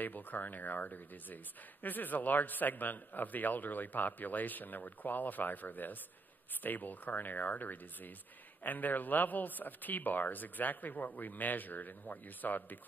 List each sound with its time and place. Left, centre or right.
0.0 s speech: left